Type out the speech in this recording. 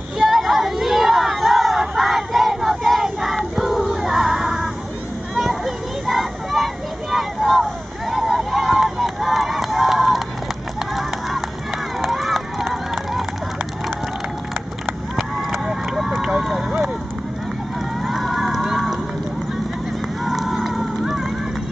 Yo los mío a todas partes, no tengan duda. Maquinita, sentimiento, te lo llevo en el corazón.